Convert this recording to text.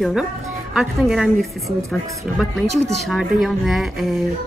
Arkadan gelen müzik sesini lütfen kusuruna bakmayın. Çünkü dışarıdayım ve